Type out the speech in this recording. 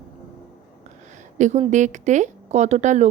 দেখুন দেখতে কতটা।